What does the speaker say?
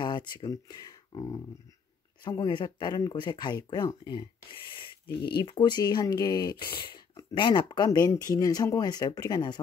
다 지금 성공해서 다른 곳에 가 있고요. 예. 이 잎꽂이 한 게 맨 앞과 맨 뒤는 성공했어요. 뿌리가 나서.